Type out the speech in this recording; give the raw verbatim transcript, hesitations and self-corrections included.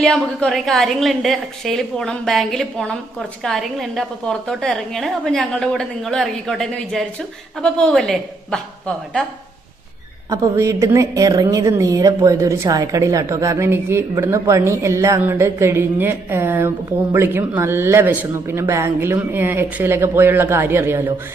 നമുക്ക് കുറെ കാര്യങ്ങളുണ്ട്. അക്ഷയയിൽ പോകണം, ബാങ്കിൽ പോകണം, കുറച്ച് കാര്യങ്ങളുണ്ട്. അപ്പൊ പുറത്തോട്ട് ഇറങ്ങിയാണ്. അപ്പൊ ഞങ്ങളുടെ കൂടെ നിങ്ങളും ഇറങ്ങിക്കോട്ടെ എന്ന് വിചാരിച്ചു. അപ്പൊ പോവല്ലേ? ബാ, പോവട്ടോ. അപ്പോൾ വീട്ടിൽ നിന്ന് ഇറങ്ങിയത് നേരെ പോയത് ഒരു ചായക്കടയിലാട്ടോ. കാരണം എനിക്ക് ഇവിടുന്ന് പണി എല്ലാം അങ്ങോട്ട് കഴിഞ്ഞ് പോകുമ്പോഴേക്കും നല്ല വിശന്നു. പിന്നെ ബാങ്കിലും അക്ഷയയിലൊക്കെ പോയുള്ള കാര്യം അറിയാലോ.